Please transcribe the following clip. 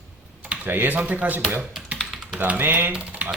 자, 얘 선택하시고요. 그 다음에